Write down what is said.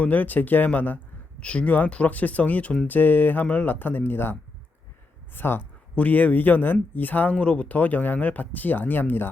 제기할 만한 중요한 불확실성이 존재함을 나타냅니다. 4. 우리의 의견은 이 사항으로부터 영향을 받지 아니합니다.